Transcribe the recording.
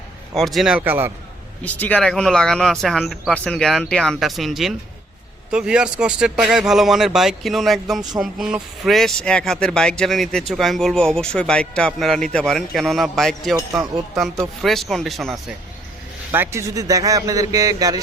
Original colour, sticker এখনও লাগানো আছে, 100% guarantee, untouch engine. তো ভিউয়ার্স, কষ্টের টাকায় ভালো মানের বাইক কিনুন, একদম সম্পূর্ণ ফ্রেশ এক হাতের বাইক যারা নিতে ইচ্ছুক, আমি বলবো অবশ্যই বাইকটা আপনারা নিতে পারেন, কেননা বাইকটি অত্যন্ত ফ্রেশ কন্ডিশন আছে। বাইকটি যদি দেখায় আপনাদেরকে গাড়ির।